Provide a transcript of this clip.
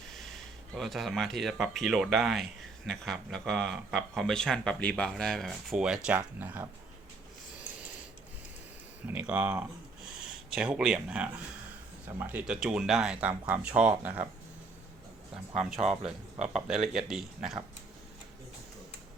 ก็จะสามารถที่จะปรับ preload ได้นะครับ แล้วก็ปรับ compression ปรับ rebound ได้แบบ full adjust นะครับ อันนี้ก็ ใช้หกเหลี่ยมนะฮะ สามารถที่จะจูนได้ตามความชอบนะครับ ตามความชอบเลย ก็ปรับได้ละเอียดดีนะครับ